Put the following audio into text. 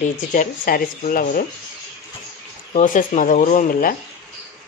Digital saris ஃபுல்லாக வரும். Roses மத உருவம் இல்லை.